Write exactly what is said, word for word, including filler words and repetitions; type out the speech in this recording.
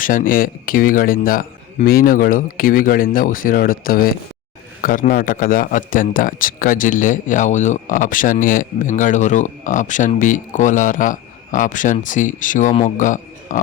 Option A ಕಿವಿಗಳಿಂದ. ಮೀನುಗಳು ಕಿವಿಗಳಿಂದ ಉಸಿರಾಡುತ್ತವೆ. ಕರ್ನಾಟಕದ ಅತ್ಯಂತ ಚಿಕ್ಕ ಜಿಲ್ಲೆ ಯಾವುದು? Option A Bengaluru, option B Kolar, option C Shivamogga.